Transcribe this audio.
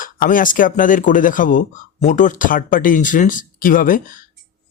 আমি আজকে আপনাদের করে দেখাবো motor third party insurance কীভাবে।